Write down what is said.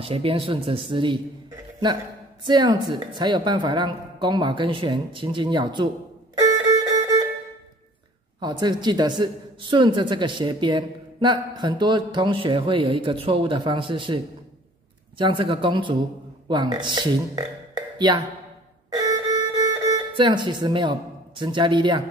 斜边顺着施力，那这样子才有办法让弓毛跟弦紧紧咬住。好，这个记得是顺着这个斜边。那很多同学会有一个错误的方式是，将这个弓足往琴压，这样其实没有增加力量。